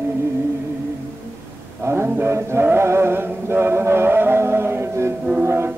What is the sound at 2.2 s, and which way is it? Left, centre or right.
Chant, right.